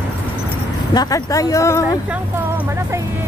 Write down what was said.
Lakad tayo. Ang ko, malaki.